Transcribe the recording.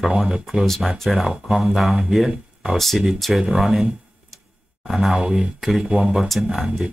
If I want to close my trade, I'll come down here. I'll see the trade running, and I will click one button and the